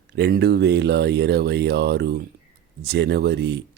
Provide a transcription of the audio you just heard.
2026 జనవరి.